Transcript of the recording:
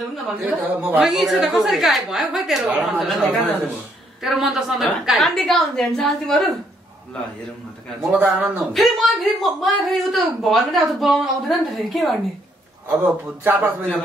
म यहीँ छु त कसरी गायब भयो? खै तेरो मन त सधैँ गायब। आन्टी कहाँ हुन्छ हेर्छ तिमीहरू? ल हेरौँ न त कहाँ। मलाई त आनन्द हुन्छ। फेरि म फेरि उता भएन भने अब बोलाउनु आउँदैन नि त, फेरि के गर्ने? अब 4-5 महिना।